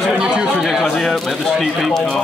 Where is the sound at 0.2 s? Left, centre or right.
Centre.